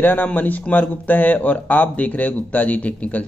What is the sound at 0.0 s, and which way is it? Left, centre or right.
A man's voice, left.